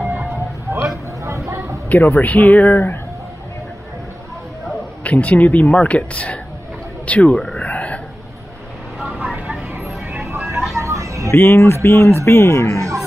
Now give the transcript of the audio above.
Get over here. Continue the market tour. Beans, beans, beans.